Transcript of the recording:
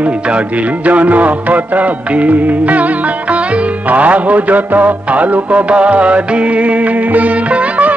জাগিল জনশতাব্দী, আহো যত আলোকবাদী।